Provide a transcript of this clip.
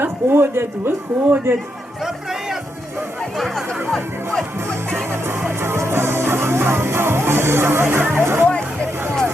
Заходять, виходять.